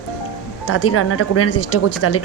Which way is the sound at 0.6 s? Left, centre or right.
Left.